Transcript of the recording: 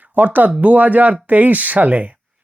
অর্থাৎ 2023 সালে।